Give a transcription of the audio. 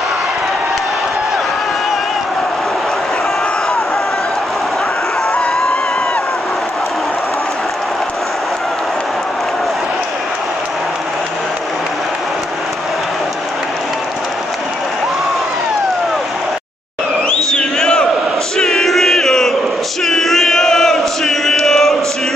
Cheerio, cheerio, cheerio, cheerio, cheerio.